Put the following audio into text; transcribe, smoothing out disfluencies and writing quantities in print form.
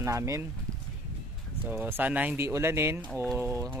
Namin. So sana hindi ulanin o.